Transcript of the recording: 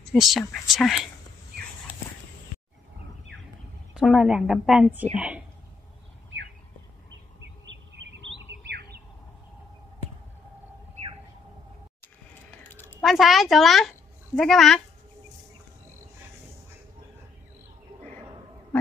这个小白菜种了2个半节。旺财走啦，你在干嘛？